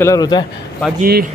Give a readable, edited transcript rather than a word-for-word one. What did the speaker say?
Colour होता है। बाकी।